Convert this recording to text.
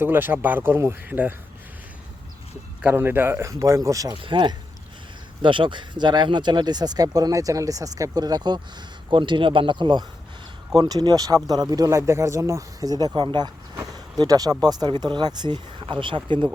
এগুলো সাপ বার করবো এটা, কারণ এটা ভয়ঙ্কর সাপ। হ্যাঁ দর্শক, যারা এখনও চ্যানেলটি সাবস্ক্রাইব করে নাই, চ্যানেলটি সাবস্ক্রাইব করে রাখো। কন্টিনিউ বান্না খোলো, কন্টিনিউ সাপ ধরা ভিডিও লাইভ দেখার জন্য। এই যে দেখো, আমরা দুইটা সাপ বস্তার ভিতরে রাখছি, আরও সাপ কিন্তু।